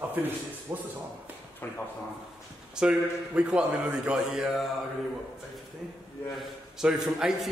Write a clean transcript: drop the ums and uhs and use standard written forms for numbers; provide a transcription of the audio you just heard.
I finished this. What's the time? 20 past 9. So we quite literally got here, I got here what, 8:15? Yeah. So from 8:15.